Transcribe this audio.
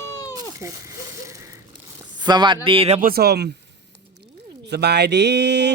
สวัสดีท่านผู้ชม สบายดี